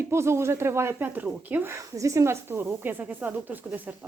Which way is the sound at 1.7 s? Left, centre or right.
Right.